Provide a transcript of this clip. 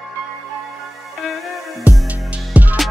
(no speech)